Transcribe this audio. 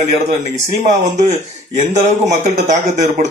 வேண்டிய இடத்துல இன்னைக்கு சினிமா வந்து எந்த அளவுக்கு மக்கள்கிட்ட தாக்கத்தை ஏற்படுத்த.